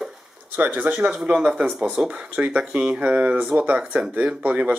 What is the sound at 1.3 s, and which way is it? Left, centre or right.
Speech, centre.